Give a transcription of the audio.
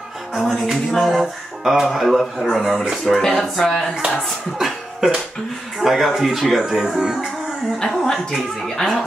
I wanna give you my love. Oh, I love heteronormative storylines. I love and Tess. I got Peach, you got Daisy. I don't want Daisy. I don't.